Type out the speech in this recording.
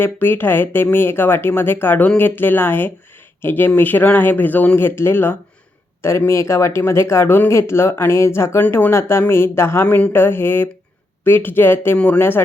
पीठ आहे ते मी एका वाटीमध्ये काढून घेतलेलं आहे. हे जे मिश्रण आहे भिजवून घेतलेलं, तर मी एका वाटीमध्ये काढून घेतलं आणि झाकण ठेवून आता मी 10 मिनटं हे पीठ जे आहे ते मुरण्यासाठी.